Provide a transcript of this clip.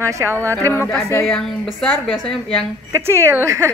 Masya Allah, terima kasih. Ada yang besar biasanya yang kecil.